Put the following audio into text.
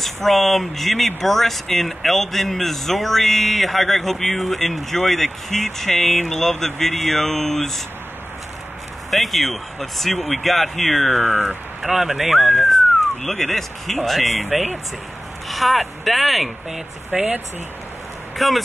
From Jimmy Burris in Eldon, Missouri. Hi, Greg. Hope you enjoy the keychain. Love the videos. Thank you. Let's see what we got here. I don't have a name on this. Look at this keychain. Oh, that's fancy. Hot dang. Fancy, fancy. Coming.